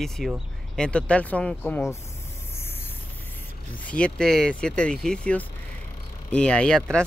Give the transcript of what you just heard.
En total son como siete edificios y ahí atrás.